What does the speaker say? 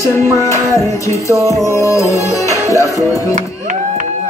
Se marchitó la flor que un día.